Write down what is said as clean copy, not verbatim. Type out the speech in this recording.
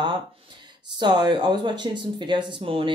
So I was watching some videos this morning.